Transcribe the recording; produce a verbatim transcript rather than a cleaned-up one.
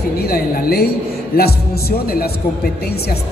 Definida en la ley las funciones, las competencias.